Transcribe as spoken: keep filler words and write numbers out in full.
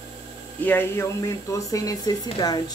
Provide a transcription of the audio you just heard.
E aí aumentou sem necessidade.